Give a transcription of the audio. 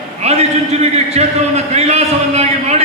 ಆದಿಚುಂಚನಗಿರಿ ಕ್ಷೇತ್ರವನ್ನು ಕೈಲಾಸವನ್ನಾಗಿ ಮಾಡಿ.